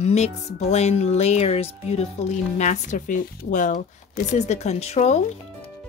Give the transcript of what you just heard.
Mix, blend, layers beautifully, masterfully well. This is the control.